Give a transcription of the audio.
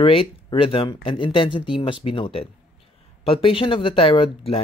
The rate, rhythm, and intensity must be noted. Palpation of the thyroid gland.